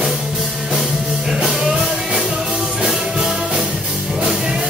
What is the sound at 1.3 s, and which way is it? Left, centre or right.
Music, centre.